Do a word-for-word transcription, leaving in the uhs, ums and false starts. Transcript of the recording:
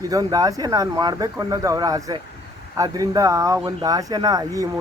ಇದೊಂದು ಆಸೆ ನಾನು ಮಾಡಬೇಕು ಅನ್ನೋದು ಅವರ ಆಸೆ. ಆದ್ದರಿಂದ ಆ ಒಂದು ಆಸೆನ ಈ.